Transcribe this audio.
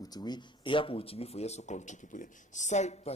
With we, e happen with we for here so, country people dem. Side by